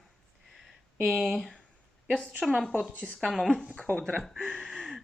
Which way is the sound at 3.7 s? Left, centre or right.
Left.